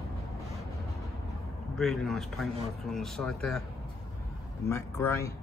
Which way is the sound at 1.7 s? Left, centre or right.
Centre.